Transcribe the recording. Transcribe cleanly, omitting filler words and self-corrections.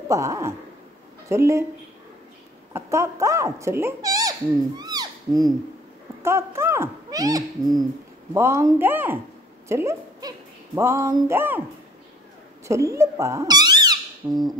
பா சொல்லு. அக்கா அக்கா சொல்லு. ம் ம் அக்கா அக்கா. ம் ம் வாங்க சொல்லு. வாங்க சொல்லுப்பா. ம்.